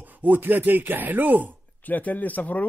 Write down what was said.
وثلاثة يكحلوه. ثلاثة اللي صفروا.